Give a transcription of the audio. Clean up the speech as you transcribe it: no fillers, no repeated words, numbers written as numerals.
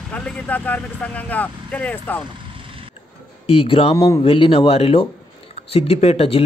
కల్లుగీత కార్మిక సంఘంగా తెలియజేస్తా ఉన్నాం. ఈ గ్రామం వెళ్ళిన వారిలో సిద్దిపేట జిల్లా.